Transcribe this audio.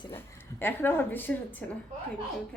না, এখন আমার বিশ্বাস হচ্ছে না। Thank you.